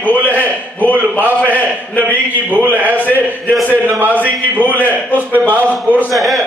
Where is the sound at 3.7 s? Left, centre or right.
Right.